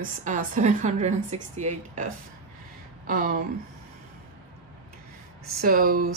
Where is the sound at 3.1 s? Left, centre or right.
Right.